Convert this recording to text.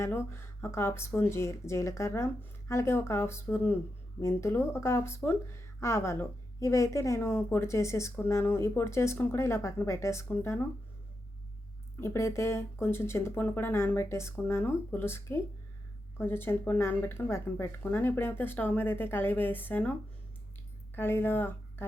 ఒక half spoon జీలకర్ర, అలాగే ఒక హాఫ్ స్పూన్ మెంతులు, ఒక హాఫ్ స్పూన్ ఆవాలు. ఇవైతే నేను పొడి చేసేసుకున్నాను. ఈ పొడి చేసుకుని కూడా ఇలా పక్కన పెట్టేసుకుంటాను. ఇప్పుడైతే కొంచెం చింతపండు కూడా నానబెట్టేసుకున్నాను. పులుసుకి కొంచెం చింతపండు నానబెట్టుకుని పక్కన పెట్టుకున్నాను. ఇప్పుడైతే స్టవ్ మీద అయితే కళాయి వేసాను. కళాయిలో.